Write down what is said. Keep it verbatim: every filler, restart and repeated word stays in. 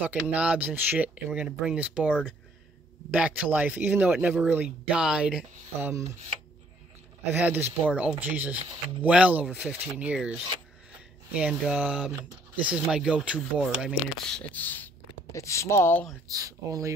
Fucking knobs and shit, and we're gonna bring this board back to life, even though it never really died. Um, I've had this board, oh Jesus, well over fifteen years, and um, this is my go-to board. I mean, it's it's it's small. It's only